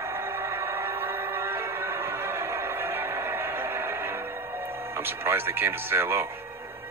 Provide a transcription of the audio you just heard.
I'm surprised they came to say hello.